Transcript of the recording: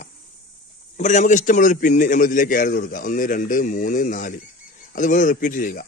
അപ്പോൾ നമുക്ക് ഇഷ്ടമുള്ളൊരു പിന്ന് നമ്മൾ ഇതിലേക്ക് ആഡ് ചെയ്ത് കൊടുക്കുക. 1 2 3 4 അതുപോലെ റിപ്പീറ്റ് ചെയ്യുക.